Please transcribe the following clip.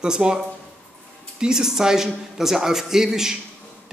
Das war dieses Zeichen, dass er auf ewig